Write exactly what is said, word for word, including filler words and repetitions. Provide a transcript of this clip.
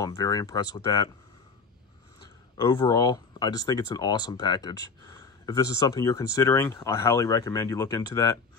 I'm very impressed with that. Overall, I just think it's an awesome package. If this is something you're considering, I highly recommend you look into that.